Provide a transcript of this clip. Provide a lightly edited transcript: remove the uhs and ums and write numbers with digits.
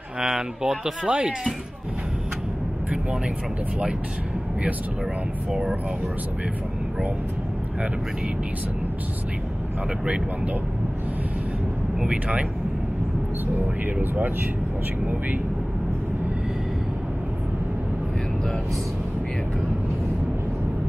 And board the flight. Good morning from the flight. We are still around 4 hours away from Rome. Had a pretty decent sleep. Not a great one though. Movie time. So here is Raj watching movie. And that's Bianca.